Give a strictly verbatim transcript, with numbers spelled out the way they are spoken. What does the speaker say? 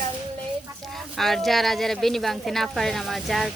আর যারা যারা বেনি ভাঙতে না পারেন, আমার যার।